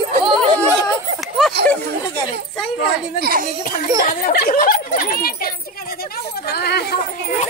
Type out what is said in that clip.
सही में।